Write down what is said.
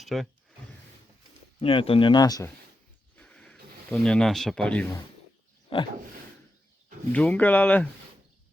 Jeszcze? Nie, to nie nasze. To nie nasze paliwo. Dżungel, ale.